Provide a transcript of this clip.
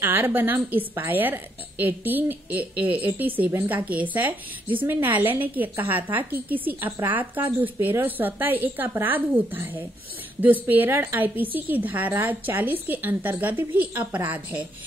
Are बनाम spire 1887 का case है, जिसमें न्यायालय ने कहा था कि किसी अपराध का दुष्प्रेरण स्वतः एक अपराध होता है। दुष्प्रेरण आईपीसी की धारा 40 के अंतर्गत भी अपराध है।